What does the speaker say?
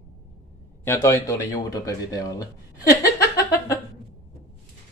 Ja toi tuli YouTube-videolle.